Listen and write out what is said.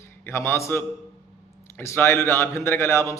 Hamas Israel ഒരു ആഭ്യന്തര കലാപം